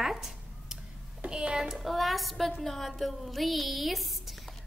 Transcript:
And last but not the least,